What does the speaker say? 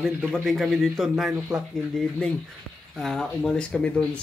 Dumating kami dito 9 o'clock in the evening. Umalis kami doon.